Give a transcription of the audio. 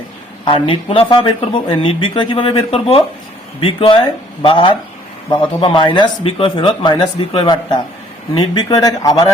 আর NEET মুনাফা বের করবো, নিট বিক্রয় কিভাবে বের করব? বিক্রয় বাদ বা অথবা মাইনাস বিক্রয় ফেরত মাইনাস বিক্রয় বাট্টা। নিট বিক্রয়টাকে আবার।